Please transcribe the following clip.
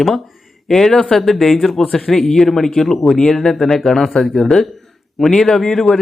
ഏഴാം സ്ഥാനത്ത് ഡേഞ്ചർ പൊസിഷന് ഈ ഒരു മണിക്കൂറിൽ ഒനിയലിനെ തന്നെ കാണാൻ സാധിക്കുന്നുണ്ട്. ഒനിയൽ അവിയൽ.